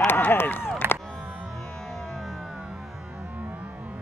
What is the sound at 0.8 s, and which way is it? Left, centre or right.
Music, right.